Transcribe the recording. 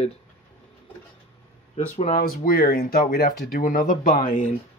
Just when I was weary and thought we'd have to do another buy-in.